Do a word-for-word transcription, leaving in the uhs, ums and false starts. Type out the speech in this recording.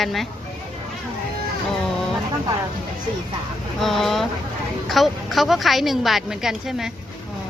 กันไหม อ๋อ มันตั้งแต่สี่สาม อ๋อเขาเขาก็ขายหนึ่งบาทเหมือนกันใช่ไหมอ๋อ